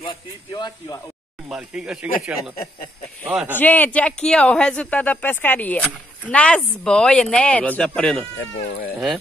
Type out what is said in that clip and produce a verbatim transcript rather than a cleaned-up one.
Aqui, pior aqui, ó. Chega, chega, chama. Gente, aqui, ó, o resultado da pescaria. Nas boias, né? Agora aparendo. É bom, é. É.